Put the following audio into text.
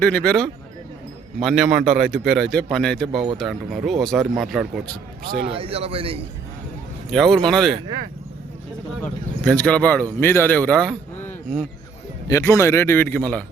నీ పేరు? మన్యం అంటారు రైతు పేరు. అయితే పని అయితే బాగోతాయి అంటున్నారు. ఒకసారి మాట్లాడుకోవచ్చు. సేల్. ఏ ఊరు మనది? పెంచికలపాడు. మీది అదే ఊరా? ఎట్లున్నాయి రేటు వీటికి మళ్ళా?